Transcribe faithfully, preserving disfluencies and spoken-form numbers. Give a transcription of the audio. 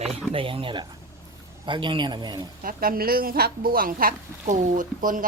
ได้ยังเนี่ยล่ะ พักยังเนี่ยล่ะแม่เนี่ย ผักตำลึงผักบ่วงผักกูดปน